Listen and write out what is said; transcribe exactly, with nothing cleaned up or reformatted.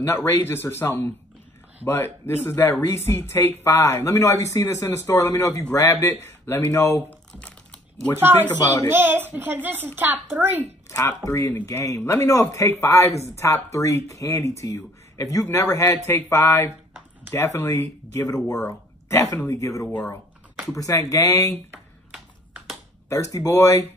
Nutrageous or something. But this is that Reese Take Five. Let me know if you've seen this in the store. Let me know if you grabbed it. Let me know what you think about it. This because this is top three. Top three in the game. Let me know if Take Five is the top three candy to you. If you've never had Take Five, definitely give it a whirl. Definitely give it a whirl. two percent gang. Thirsty boy.